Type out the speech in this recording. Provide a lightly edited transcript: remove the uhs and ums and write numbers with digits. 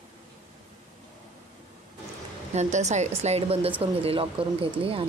नंतर स्लाईड बंदच करून घेतली, लॉक करून घेतली. आणि.